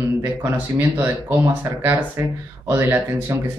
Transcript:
Desconocimiento de cómo acercarse o de la atención que se